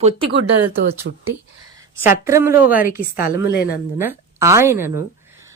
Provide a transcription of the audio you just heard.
పొత్తిగుడ్డలతో చుట్టి సత్రములో వారికి స్థలము లేనందున ఆయనను